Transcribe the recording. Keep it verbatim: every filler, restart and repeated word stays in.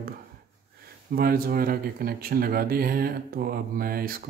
Wires वगैरह के connection लगा दिए हैं, तो अब मैं इसको।